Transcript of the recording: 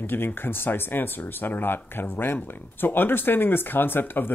Giving concise answers that are not kind of rambling. So understanding this concept of the